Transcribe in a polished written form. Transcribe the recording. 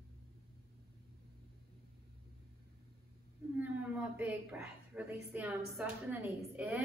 And then one more big breath. Release the arms, soften the knees.